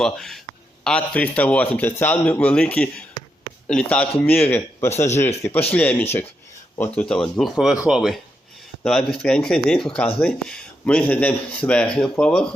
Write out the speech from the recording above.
А380, самий великий літак у мире, пасажирський, пошлемічок. От тут от, двохповерховий. Давай быстренько, йди, показуй. Ми зайдемо з верхнього поверху.